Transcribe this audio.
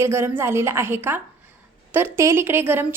गरम झालेलं आहे का? तर तेल इकडे गरम.